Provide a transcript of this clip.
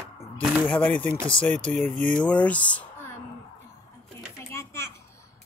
Do you have anything to say to your viewers? Okay, I got that.